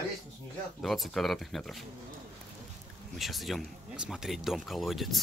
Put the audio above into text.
20 квадратных метров. Мы сейчас идем смотреть дом-колодец.